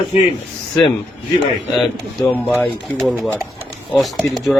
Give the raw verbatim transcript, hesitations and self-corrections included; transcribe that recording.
Same. Same. জি ভাই। একদম ভাই, কি বলবো আর, অস্থির জোড়া।